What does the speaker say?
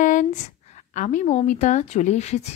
Friends, আমি মৌমিতা চলে এসেছি।